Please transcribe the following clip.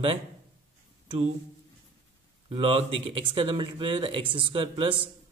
By 2 log, देखिए x का multiply होता है x square plus.